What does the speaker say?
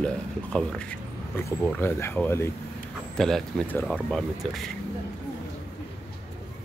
القبر، القبور هذا حوالي 3 متر 4 متر.